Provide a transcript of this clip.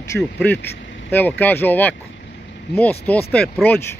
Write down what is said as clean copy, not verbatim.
Priču. Evo, kaže ovako, most ostaje, prođi.